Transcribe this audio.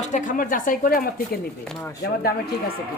10টা খামার যাচাই করে আমার থেকে নেবে যে আমার দামে ঠিক আছে।